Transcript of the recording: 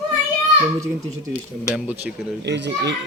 Bamboo chicken 330 টাকা। Bamboo chicken এই যে।